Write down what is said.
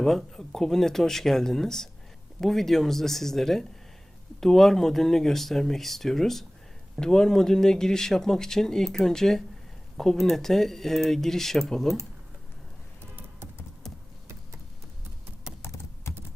Merhaba, Kobunet'e hoş geldiniz. Bu videomuzda sizlere duvar modülünü göstermek istiyoruz. Duvar modülüne giriş yapmak için ilk önce Kobunet'e giriş yapalım.